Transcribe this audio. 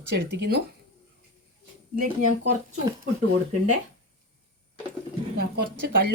എടുത്തിരിക്കുന്നു. ഇതിലേക്ക് ഞാൻ കുറച്ച് ഉപ്പിട്ട് കൊടുക്കണ്ടേ. കുറച്ച് കല്ല്.